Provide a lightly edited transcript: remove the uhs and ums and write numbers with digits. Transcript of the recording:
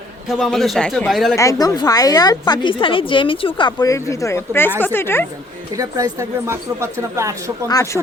দেখাবো আমাদের সবচেয়ে ভাইরাল একটা একদম ভাইরাল পাকিস্তানি জেমিচু কাপড়ের ভিতরে। প্রাইস কত এটার? এটা প্রাইস থাকবে মাত্র পাচ্ছেন আপনার 850।